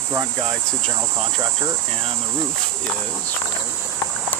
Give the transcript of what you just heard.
Grunt guy to general contractor, and the roof is right.